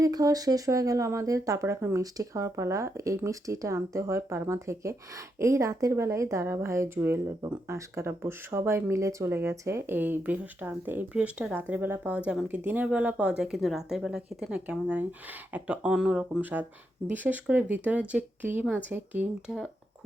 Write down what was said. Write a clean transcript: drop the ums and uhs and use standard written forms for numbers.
খাওয়া শেষ হয়ে গেল আমাদের। তারপর এখন মিষ্টি খাওয়ার পালা। এই মিষ্টিটা আনতে হয় পারমা থেকে। এই রাতের বেলায় দাদা ভাই, জুয়েল এবং আশকার আব্বু সবাই মিলে চলে গেছে এই বৃহস্টা আনতে। এই বৃহস্টা রাতের বেলা পাওয়া যায়, এমনকি দিনের বেলা পাওয়া যায়, কিন্তু রাতের বেলা খেতে না কেমন জানি একটা অন্যরকম স্বাদ। বিশেষ করে ভিতরের যে ক্রিম আছে, ক্রিমটা।